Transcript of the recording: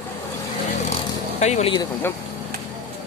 கை வலிக்குது கொஞ்சம்.